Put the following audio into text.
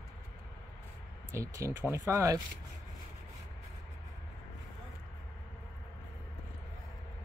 1825.